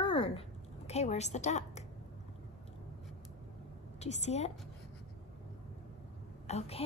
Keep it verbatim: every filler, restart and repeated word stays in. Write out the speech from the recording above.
Okay, where's the duck? Do you see it? Okay.